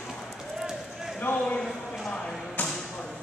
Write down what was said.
No, you're fucking not. You're retarded.